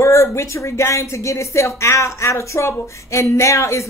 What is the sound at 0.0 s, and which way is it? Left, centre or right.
Speech, left.